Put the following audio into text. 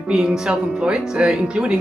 Being self-employed, including